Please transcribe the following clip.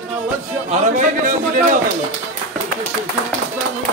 Arabayı biraz ileri alalım.